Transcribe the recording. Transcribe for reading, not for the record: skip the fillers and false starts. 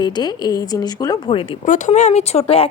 ব্রেডে এই জিনিসগুলো ভরে দিব। প্রথমে আমি ছোট এক